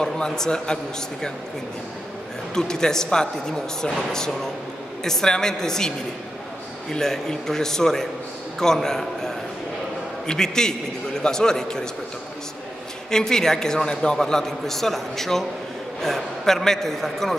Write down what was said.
Performance acustica, quindi tutti i test fatti dimostrano che sono estremamente simili il processore con il BT, quindi quello che va sull'orecchio, rispetto a questo. E infine, anche se non ne abbiamo parlato in questo lancio, permette di far conoscere